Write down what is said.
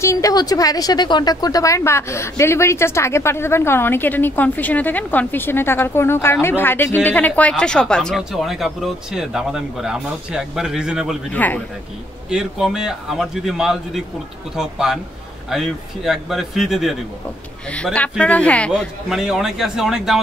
চিনতে হচ্ছে ভাইদের সাথে কন্ট্যাক্ট করতে পারেন বা ডেলিভারি চার্জটা আগে পাঠাতে পারেন, কারণ অনেকে এটা নিয়ে কনফিউশনে থাকেন। কনফিউশনে থাকার কোনো কারণ নেই, ভাইদের কিন্তু এখানে কয়েকটা শপ আছে। আমরা হচ্ছে অনেক আপুরা হচ্ছে দামাদামি করে, আমরা হচ্ছে একবারে রিজনেবল ভিডিও করে থাকি। এর কমে আমার যদি মাল যদি কোথাও পান, আমি একবারে ফ্রিতে দিয়ে দিব, একবারে ফ্রিতে দিয়ে দিব। মানে অনেকে আছে অনেক দাম।